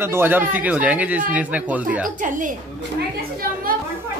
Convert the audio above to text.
तो 2000 उसी के हो जाएंगे जिसने खोल दिया। तो चले। मैं कैसे जाऊंगा?